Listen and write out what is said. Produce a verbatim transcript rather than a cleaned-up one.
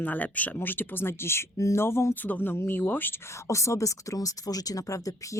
Na lepsze. Możecie poznać dziś nową, cudowną miłość, osobę, z którą stworzycie naprawdę piękną